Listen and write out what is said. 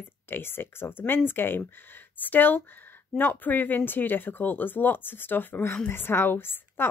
Day 6 of the Minz game. Still not proving too difficult. There's lots of stuff around this house. That